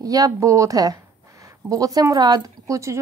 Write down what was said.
या बोथ है। बोथ से मुराद कुछ जो।